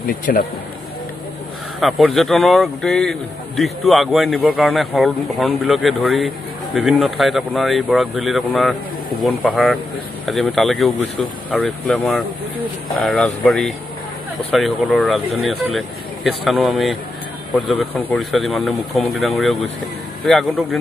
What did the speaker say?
নিচ্ছেন আপনি? পৰ্যটনৰ গোটেই দিশটো আগুৱাই নিবৰ কাৰণে হৰ্ণবিলকে ধৰি বিভিন্ন ঠাইত আপোনাৰ এই বৰাক ভেলীত আপোনাৰ ভুৱন পাহাৰ, আজি আমি তালৈকেও গৈছোঁ। আৰু এইফালে আমাৰ ৰাজবাৰী, কছাৰীসকলৰ ৰাজধানী আছিলে, সেই স্থানো আমি পৰ্যবেক্ষণ কৰিছোঁ। আজি মাননীয় মুখ্যমন্ত্ৰী ডাঙৰীয়াও গৈছে। গতিকে আগন্তুক দিনত।